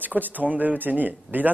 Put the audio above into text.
ちこち飛んでるうちに離脱。